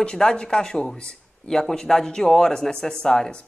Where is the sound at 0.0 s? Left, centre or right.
Centre.